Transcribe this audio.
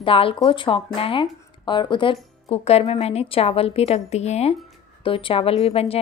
दाल को छौंकना है। और उधर कुकर में मैंने चावल भी रख दिए हैं, तो चावल भी बन जाए।